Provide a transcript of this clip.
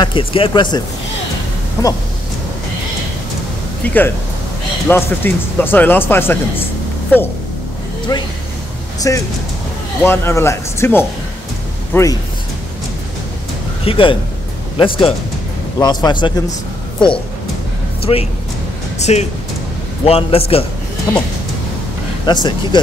Kids, get aggressive. Come on. Keep going. Last 15, sorry, last 5 seconds. 4, 3, 2, 1, and relax. 2 more. Breathe. Keep going. Let's go. Last 5 seconds. 4, 3, 2, 1. Let's go. Come on. That's it. Keep going.